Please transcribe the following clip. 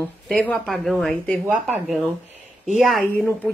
Teve o apagão aí, teve o apagão. E aí não pude.